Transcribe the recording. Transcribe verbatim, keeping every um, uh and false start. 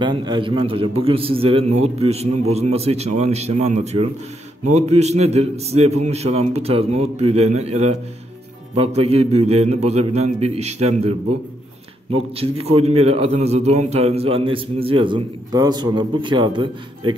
Ben Ercüment Hoca. Bugün sizlere nohut büyüsünün bozulması için olan işlemi anlatıyorum. Nohut büyüsü nedir? Size yapılmış olan bu tarz nohut büyülerini ya da baklagil büyülerini bozabilen bir işlemdir bu. Nok çizgi koyduğum yere adınızı, doğum tarihinizi ve anne isminizi yazın. Daha sonra bu kağıdı